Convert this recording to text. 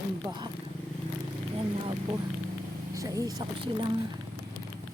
Baha. Yan mga po. Sa isa ko silang.